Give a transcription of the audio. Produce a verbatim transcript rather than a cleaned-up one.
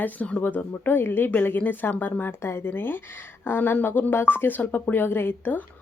Match ನೋಡ್ಬೋದು ಅಂದ್ಬಿಟ್ಟು ಇಲ್ಲಿ ಬೆಳಗ್ಗೆನೇ ಸಾಂಬಾರು ಮಾಡ್ತಾಯಿದ್ದೀನಿ. ನನ್ನ ಮಗನ ಬಾಕ್ಸ್ಗೆ ಸ್ವಲ್ಪ ಪುಳಿಯೋಗರೆ ಇತ್ತು.